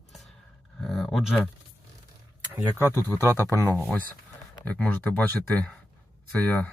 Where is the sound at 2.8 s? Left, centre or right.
Left.